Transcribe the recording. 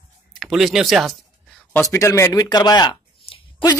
Police ने उसे hospital में एडमिट करवाया। कुछ।